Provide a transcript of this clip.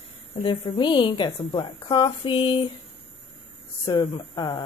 And then for me, got some black coffee, some